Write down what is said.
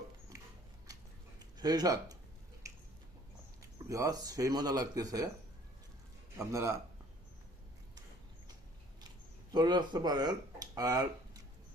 সেই স্বাদ, সেই মজা লাগতেছে। আপনারা চলে আসতে পারেন। আর।